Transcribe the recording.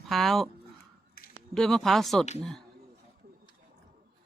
พร้าว ด้วยมะพร้าวสดนะ